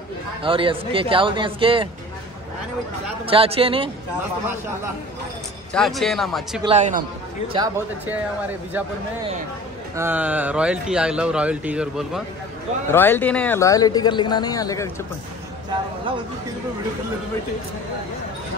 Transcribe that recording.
और इसके क्या बोलते हैं, इसके चाय अच्छी है नहीं? चाय अच्छी है ना, अच्छी पिला है ना, चाय बहुत अच्छी है हमारे बीजापुर में। Royalty, I love royalty कर बोल को, रॉयल्टी नहीं लॉयल्टी कर लिखना नहीं है, लेकर चुप।